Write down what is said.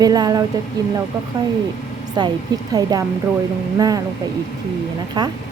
วลาเราจะกินเราก็ค่อยใส่พริกไทยดำโรยลงหน้าลงไปอีกทีนะคะ